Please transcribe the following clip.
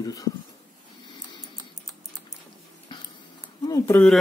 Ну, проверяем.